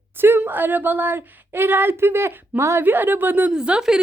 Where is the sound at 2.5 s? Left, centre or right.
Right.